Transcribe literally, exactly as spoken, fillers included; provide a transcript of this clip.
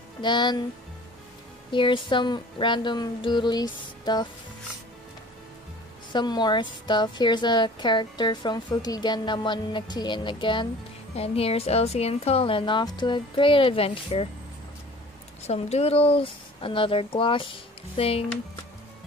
Then here's some random doodly stuff. Some more stuff. Here's a character from Fukigen na Mononokean again. And here's Elsie and Colin off to a great adventure. Some doodles, another gouache thing.